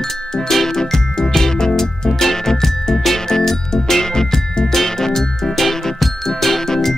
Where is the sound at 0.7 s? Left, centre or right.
Centre.